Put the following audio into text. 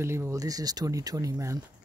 Unbelievable. This is 2020, man.